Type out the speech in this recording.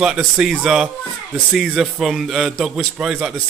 Like the Caesar from Dog Whisperer. He's like the